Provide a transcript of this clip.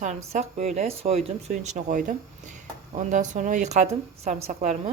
Sarımsak böyle soydum, suyun içine koydum. Ondan sonra yıkadım sarımsaklarımı.